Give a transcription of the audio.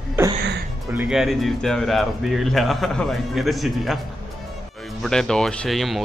പുള്ളിക്കാരി ചിരിച്ചാൽ ഒരു അറുതിയുമില്ല, ഭയങ്കര ചിരിയാ. ഇവിടെ ദോശയും.